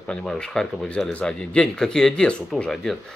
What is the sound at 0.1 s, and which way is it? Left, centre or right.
Speech, centre.